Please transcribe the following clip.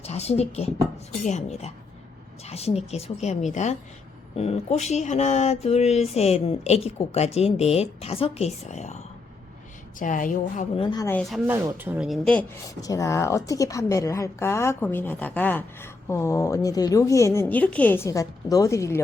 자신있게 소개합니다. 자신있게 소개합니다. 꽃이 하나, 둘, 셋, 애기꽃까지 넷, 다섯 개 있어요. 자, 요 화분은 하나에 35,000원인데 제가 어떻게 판매를 할까 고민하다가 언니들 여기에는 이렇게 제가 넣어드리려고.